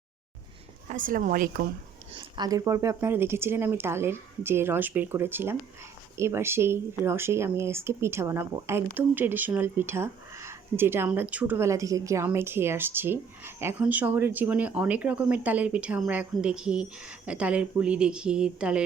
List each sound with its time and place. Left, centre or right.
0.9 s speech: right
2.1 s speech: centre